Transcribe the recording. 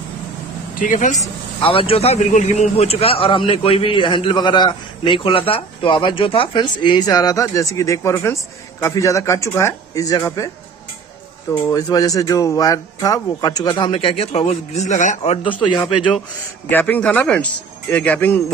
ठीक है फ्रेंड्स, आवाज जो था बिल्कुल रिमूव हो चुका है और हमने कोई भी हैंडल वगैरह नहीं खोला था। तो आवाज जो था फ्रेंड्स यहीं से आ रहा था, जैसे कि देख पा रहे हो फ्रेंड्स काफी ज्यादा कट चुका है इस जगह पे, तो इस वजह से जो वायर था वो कट चुका था। हमने क्या किया, थोड़ा बहुत ग्रीस लगाया। और दोस्तों यहाँ पे जो गैपिंग था ना फ्रेंड्स, ये गैपिंग।